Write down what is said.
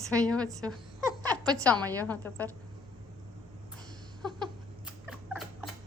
Свою оцю. Поцьомай його тепер.